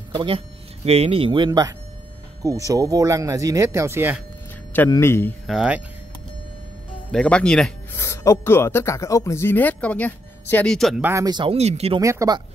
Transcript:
Các bác nhé. Ghế nỉ nguyên bản, củ số vô lăng là zin hết theo xe, trần nỉ đấy. Đấy các bác nhìn này, ốc cửa tất cả các ốc này zin hết các bác nhé. Xe đi chuẩn 36.000 km các bạn.